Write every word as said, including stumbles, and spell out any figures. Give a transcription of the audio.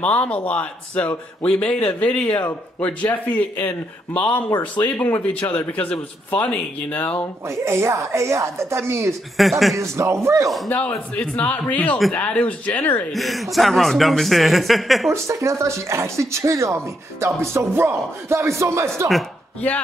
Mom a lot, so we made a video where Jeffy and Mom were sleeping with each other because it was funny, you know? Wait, hey, yeah, hey, yeah, that, that means, that means it's not real. No, it's it's not real, Dad. It was generated. Tyrone dumb as hell. For a second, I thought she actually cheated on me. That would be so wrong. That'd be so messed up. Yeah.